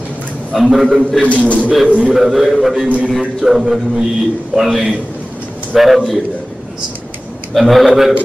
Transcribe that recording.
అందరికంటే మీరు ఉంటే మీరు అదే పడి మీరు ఏడ్చి వాళ్ళ దగ్గర పోయి వాళ్ళని ఖరాబ్ చేయండి. దానివల్ల.